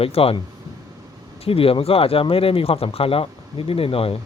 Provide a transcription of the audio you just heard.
ไว้ก่อน ที่เหลือมันก็อาจจะไม่ได้มีความสำคัญแล้ว นิดๆหน่อยๆ